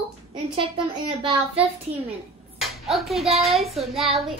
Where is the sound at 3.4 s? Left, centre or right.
Centre.